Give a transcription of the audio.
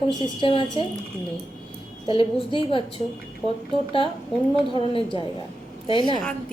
System আছে? নেই। তাহলে বুঝতেই পারছো কতটা অন্য ধরনের জায়গা, তাই না?